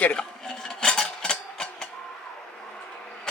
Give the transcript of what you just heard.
എടുക്കാം.